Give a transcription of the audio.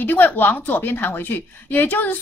一定会往左边弹回去，也就是。